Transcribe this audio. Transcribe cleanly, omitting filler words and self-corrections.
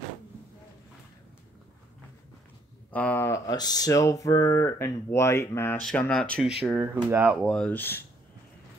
A silver and white mask. I'm not too sure who that was.